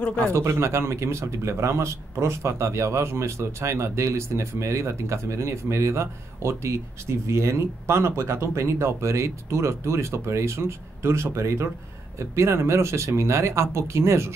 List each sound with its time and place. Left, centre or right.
0.0 s speech: left
0.3 s speech: right